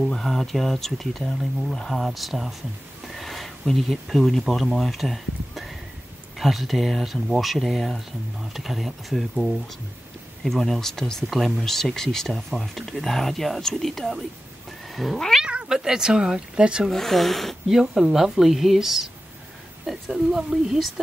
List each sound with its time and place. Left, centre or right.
0.0 s speech: centre
11.2 s speech: centre
15.4 s speech: centre
16.9 s speech: centre
17.6 s speech: centre